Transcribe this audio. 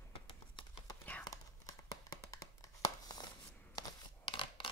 Yeah.